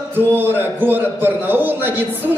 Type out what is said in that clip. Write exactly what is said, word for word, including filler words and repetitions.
Тора, город Барнаул, Нагицуне.